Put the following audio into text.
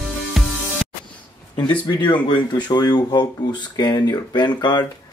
In this video, I'm going to show you how to scan your PAN card.